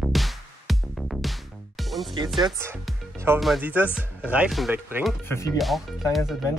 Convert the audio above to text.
Für uns geht's jetzt, ich hoffe, man sieht es, Reifen wegbringen. Für Phoebe auch ein kleines Adventure.